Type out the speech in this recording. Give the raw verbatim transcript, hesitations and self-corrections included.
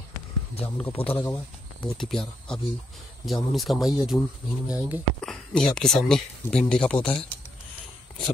जामुन का पौधा लगा हुआ है, बहुत ही प्यारा। अभी जामुन इसका मई या जून महीने में आएंगे। ये आपके सामने भिंडी का पौधा है। सब।